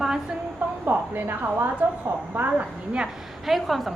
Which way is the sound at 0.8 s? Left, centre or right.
Right.